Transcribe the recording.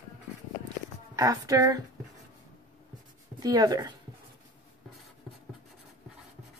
after the other.